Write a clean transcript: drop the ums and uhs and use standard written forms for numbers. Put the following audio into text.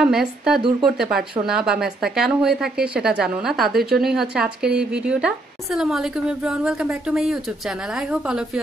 মেস্তা দূর করতে পারছো না বা মেস্তা কেন হয়ে থাকে সেটা জানো না, তাদের জন্যই হচ্ছে আজকের এই ভিডিওটা। আসসালামু আলাইকুম everyone, welcome back to my YouTube channel. I hope all of you.